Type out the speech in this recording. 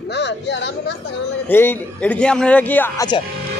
এই এটা কি আপনারা কি? আচ্ছা।